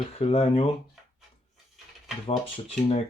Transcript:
Wychyleniu 2,